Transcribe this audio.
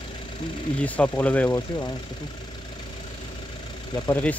Il y sera pour laver la voiture, hein, c'est tout. Il n'y a pas de risque.